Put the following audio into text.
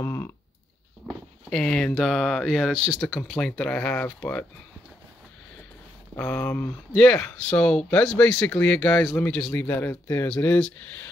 Yeah, that's just a complaint that I have, but yeah, so that's basically it, guys. Let me just leave that there as it is.